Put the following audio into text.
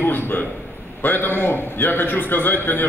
Дружбы. Поэтому я хочу сказать, конечно,